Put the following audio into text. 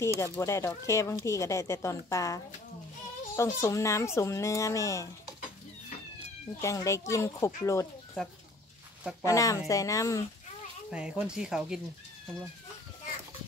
ทีก็บ่ได้ดอกแค บางทีก็ได้แต่ตอนปลา ต้องสมน้ำสมเนื้อแม่ มันจั่งได้กินครบรส ตักปลา เอาน้ำใส่น้ำ ให้คนสีขาวกิน